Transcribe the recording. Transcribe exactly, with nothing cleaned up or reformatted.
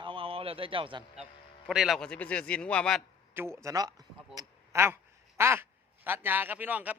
เอาเอาเอาแล้วแต่เจ้าสัน ครับ พอดีเราก็สิไปซื้อซีนงัวมาจุสันเนาะ ครับผม เอาอ่ะตัดหญ้าครับพี่น้องครับ